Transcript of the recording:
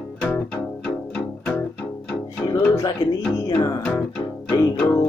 She looks like a neon, they glow.